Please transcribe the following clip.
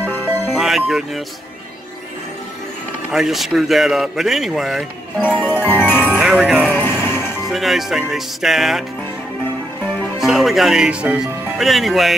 My goodness. I just screwed that up. But anyway, there we go. It's the nice thing. They stack. So we got aces. But anyway,